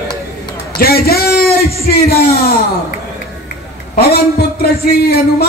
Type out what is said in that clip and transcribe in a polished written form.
जय जय श्री राम। पवन पुत्र श्री हनुमान।